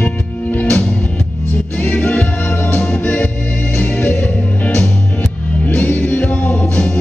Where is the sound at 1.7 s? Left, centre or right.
Left.